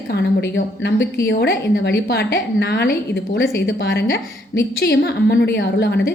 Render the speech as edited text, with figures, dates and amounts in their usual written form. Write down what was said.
காண முடியும். நம்பிக்கையோட இந்த வழிபாட்டை நாளை இது போல செய்து பாருங்க. நிச்சயமா அம்மனுடைய அருளானது.